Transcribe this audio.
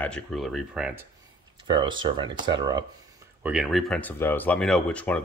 Magic Ruler reprint, Pharaoh's Servant, etc. We're getting reprints of those. Let me know which one of